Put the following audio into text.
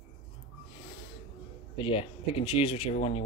But yeah, pick and choose whichever one you